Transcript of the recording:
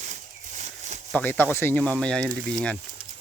Pakita ko sa inyo mamaya yung libingan.